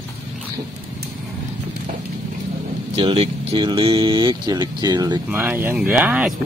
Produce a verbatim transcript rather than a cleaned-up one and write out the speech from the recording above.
Cilik, cilik, cilik, cilik. Lumayan guys.